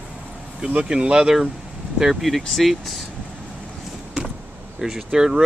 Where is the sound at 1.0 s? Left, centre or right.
Centre.